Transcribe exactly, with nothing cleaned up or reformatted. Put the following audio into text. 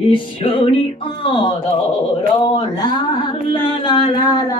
一緒に踊ろうラララララ。